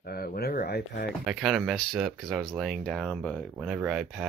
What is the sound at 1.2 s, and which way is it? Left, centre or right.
Speech, centre.